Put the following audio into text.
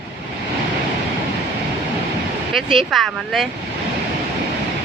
เป็นสีฟ้าหมดเลย